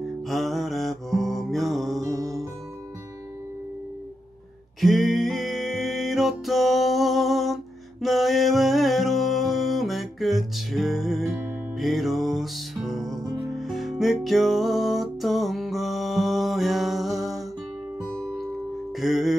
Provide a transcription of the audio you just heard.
바라보며 길었던 나의 외로움의 끝을 비로소 느꼈던 거야.